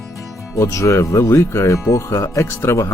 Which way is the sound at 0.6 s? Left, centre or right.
Left.